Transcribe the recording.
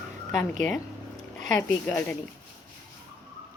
காமிக்கிறேன். Happy gardening.